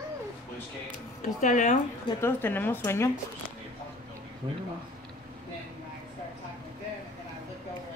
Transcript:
Aquí está Leo, ya todos tenemos sueño.